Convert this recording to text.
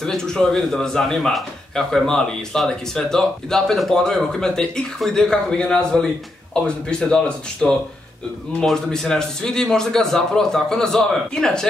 Već ušli u ovaj video da vas zanima kako je mali i sladak i sve to. I da opet da ponovim, ako imate ikakvu ideju kako bi ga nazvali, obavezno pišite dole zato što možda mi se nešto svidi i možda ga zapravo tako nazovem. Inače,